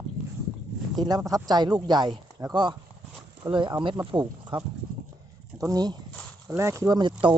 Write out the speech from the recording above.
กินแล้วประทับใจลูกใหญ่ แล้วก็ เลยเอาเม็ดมาปลูกครับ ต้นนี้ตอนแรกคิดว่ามันจะโต